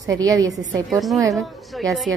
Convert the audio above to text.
Sería 16 por 9 y así.